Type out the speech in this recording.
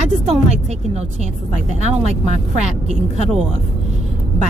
I just don't like taking no chances like that. And I don't like my crap getting cut off by